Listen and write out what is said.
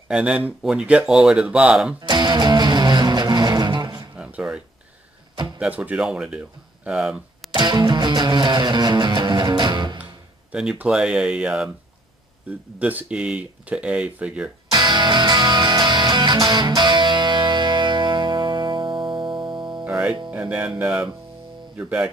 And then when you get all the way to the bottom, I'm sorry, that's what you don't want to do. Then you play a this E to A figure. All right, and then you're back.